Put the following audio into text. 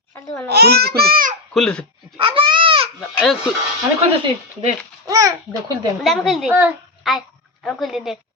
খুলতেছি, খুলতেছি, খুলতেছি। আমি খুলতেছি, দে। দে, খুল দে। আমি খুল দি। আয়, আমি খুল দি, দে।